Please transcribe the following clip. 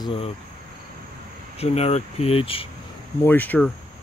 A generic pH moisture.